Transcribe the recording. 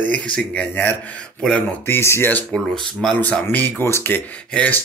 Dejes engañar por las noticias, por los malos amigos, que esto.